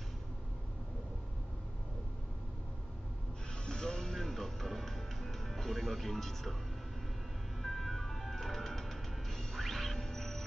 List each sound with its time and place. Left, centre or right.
3.6 s music: centre
4.2 s music: centre
7.6 s ice cream truck: centre